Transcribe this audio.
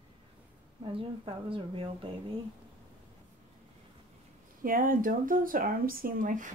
Imagine if that was a real baby. Yeah, don't those arms seem like